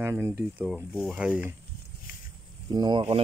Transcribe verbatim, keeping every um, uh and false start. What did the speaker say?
Namin dito, buhay. Kinuha ko na.